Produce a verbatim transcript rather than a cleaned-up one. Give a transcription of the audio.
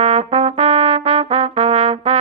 (no speech)